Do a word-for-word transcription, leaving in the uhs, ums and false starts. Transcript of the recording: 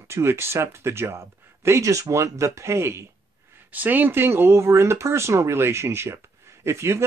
to accept the job. They just want the pay. Same thing over in the personal relationship. If you've got